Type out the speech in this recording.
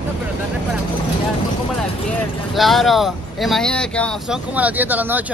No, pero tarde para mucho, ya son como las 10. Ya. Claro, imagínense que son como las 10 de la noche.